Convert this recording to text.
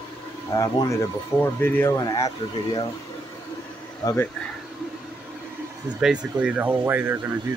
I wanted a before video and an after video of it. This is basically the whole way they're going to do